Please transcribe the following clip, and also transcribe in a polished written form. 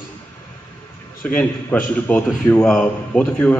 So again, question to both of you. Both of you